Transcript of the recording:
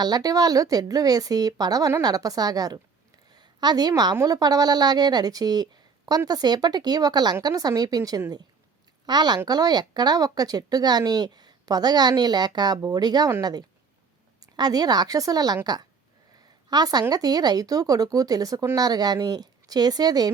నల్లటి వాళ్ళు తెడ్లు వేసి పడవను నడపసాగారు. అది మామూలు పడవలలాగే నడిచి కొంతసేపటికి ఒక లంకను సమీపించింది. ఆ లంకలో ఎక్కడా ఒక్క చెట్టు గాని పొదగాని లేక బోడిగా ఉన్నది. అది రాక్షసుల లంక. ఆ సంగతి రైతు కొడుకు తెలుసుకున్నారు గాని చేసేదేమీ.